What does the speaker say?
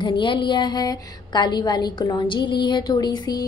धनिया लिया है, काली वाली कलौंजी ली है थोड़ी सी।